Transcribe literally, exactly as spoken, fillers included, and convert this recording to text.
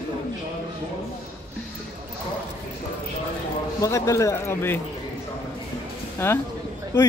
Bakit dala kami? Ha? Uy!